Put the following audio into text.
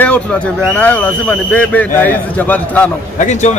Leo tunatembea nayo, lazima nibebe na hizi chapati tano. Lakini chome.